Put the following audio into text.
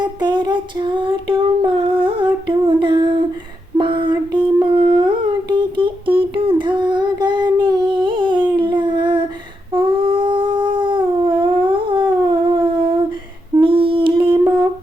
తెరచాటు మాటున మాటి మాటికి ఇటు దాగనేలా. ఓ నీలి.